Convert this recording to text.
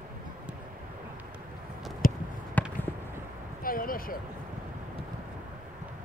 Allez, on enchaîne.